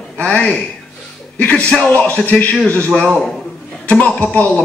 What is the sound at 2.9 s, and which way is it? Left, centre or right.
Speech, centre.